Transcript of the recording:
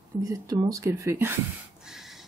Exactement ce qu'elle fait.